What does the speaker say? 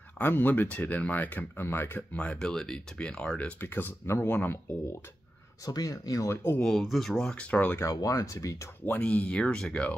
I'm limited in my ability to be an artist because, number one, I'm old. So being, you know, like, oh, well, this rock star like I wanted to be 20 years ago.